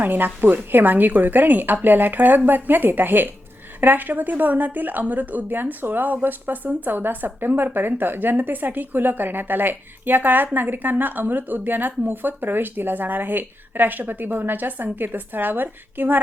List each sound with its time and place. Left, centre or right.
0.0 s speech: right